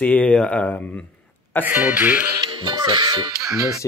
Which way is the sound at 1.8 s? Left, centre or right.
Right.